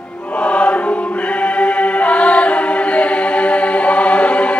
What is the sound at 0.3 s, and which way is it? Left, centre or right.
Choir, left.